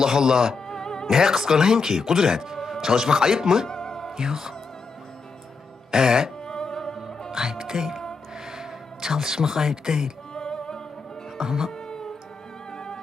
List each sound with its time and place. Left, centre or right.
0.0 s speech: centre
0.5 s music: centre
1.1 s speech: centre
3.7 s music: centre
4.2 s speech: centre
5.9 s speech: centre
6.4 s music: left
7.3 s music: centre
8.5 s speech: centre
10.3 s music: left
11.3 s speech: centre
11.9 s music: left